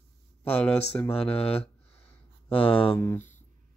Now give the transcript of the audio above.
Para semana.